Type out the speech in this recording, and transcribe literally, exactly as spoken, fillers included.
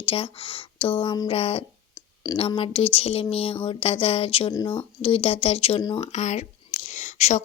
এটা তো আমরা আমার দুই ছেলে মেয়ে ওর দাদার জন্য, দুই দাদার জন্য আর।